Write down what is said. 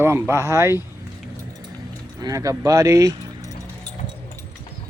Ang bahay, mga kabady.